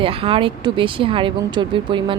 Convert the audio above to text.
হাড় একটু বেশি, হাড় এবং চর্বির পরিমাণ।